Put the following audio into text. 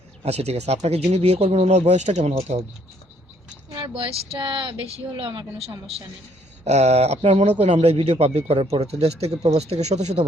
আচ্ছা ঠিক আছে, আপনাকে যিনি বিয়ে করবেন ওনার বয়সটা কেমন হতে হবে? ওনার বয়সটা বেশি হলেও আমার কোনো সমস্যা নেই। আপনারা মনে করেন আমরা এই ভিডিও পাবলিক করার পরে তো দেশ থেকে প্রবাস থেকে শত শত।